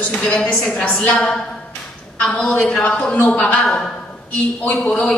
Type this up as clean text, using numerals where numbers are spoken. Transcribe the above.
Simplemente se traslada a modo de trabajo no pagado y hoy por hoy.